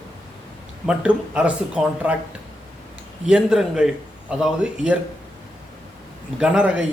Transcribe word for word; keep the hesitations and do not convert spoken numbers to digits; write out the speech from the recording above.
மற்றும் அரசு கான்ட்ராக்ட் இயந்திரங்கள், அதாவது இயற் கனரக.